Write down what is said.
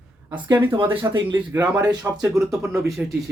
আজকে আমি তোমাদের সাথে ইংলিশ গ্রামারের সবচেয়ে গুরুত্বপূর্ণ বিষয়টি।